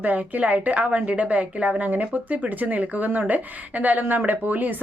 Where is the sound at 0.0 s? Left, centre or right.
Right.